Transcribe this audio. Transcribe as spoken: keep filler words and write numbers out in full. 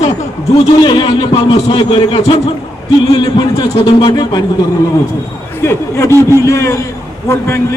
जो जसले यहाँ नेपालमा सहयोग गरेका छन् तिनीहरूले पनि चाहिँ सदनबाटै पारित गर्न लगाउँछ। के एडिबीले, वर्ल्ड ब्याङ्कले।